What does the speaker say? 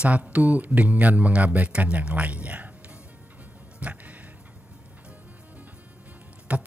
Satu dengan mengabaikan yang lainnya. Nah,